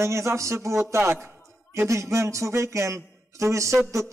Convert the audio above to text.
Nie zawsze było tak. Kiedyś byłem człowiekiem, który szedł do